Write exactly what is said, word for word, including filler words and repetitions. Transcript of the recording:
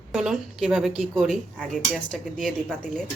চলুন কিভাবে কি করি, আগে পেঁয়াজটাকে দিয়ে দিই পাতিলে।